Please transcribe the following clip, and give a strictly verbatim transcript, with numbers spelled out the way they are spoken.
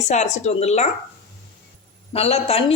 அரைச்சிட்டு வந்துடலாம். நல்லா தண்ணி.